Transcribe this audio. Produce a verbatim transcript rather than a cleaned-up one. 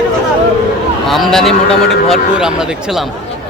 আমদানি মোটামুটি ভরপুর আমরা দেখছিলাম।